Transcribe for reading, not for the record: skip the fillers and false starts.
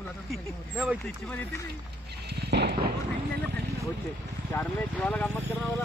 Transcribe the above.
चार में वाला काम मत करना वाला।